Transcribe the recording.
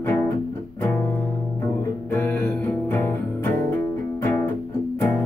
Whatever.